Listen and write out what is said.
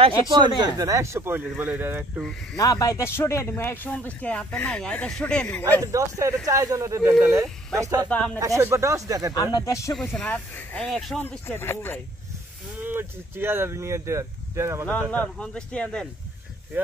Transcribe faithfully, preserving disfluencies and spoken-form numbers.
একশো পঞ্চাশ দেন, একশো পঞ্চাশ বলে দেন একটু। না ভাই, দেড়শো টাকা দিব, একশো পঞ্চাশ টাকা হাতে নাই, দেড়শো টাকা দিব। দশ টাকা চায়ের জন্য দেন তাহলে। ভাই কত? আপনি একশো দশ টাকা দেন। আমরা দেড়শো কইছেন, আর একশো পঞ্চাশ টাকা দিব ভাই। হুম, ঠিক আছে, নিয়ে দেন দেন আমাকে। লন লন, পঞ্চাশ টাকা দেন।